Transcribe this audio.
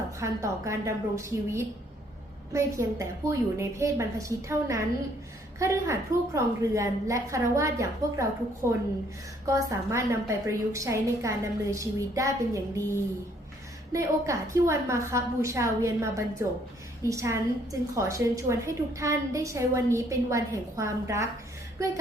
ำคัญต่อการดำรงชีวิต ไม่เพียงแต่ผู้อยู่ในเพศบรรพชิตเท่านั้นคฤหัสถ์ผู้ครองเรือนและฆราวาสอย่างพวกเราทุกคน ก็สามารถนำไปประยุกต์ใช้ในการดำเนินชีวิตได้เป็นอย่างดี ในโอกาสที่วันมาฆบูชาเวียนมาบรรจบ ดิฉันจึงขอเชิญชวนให้ทุกท่านได้ใช้วันนี้เป็นวันแห่งความรัก ด้วย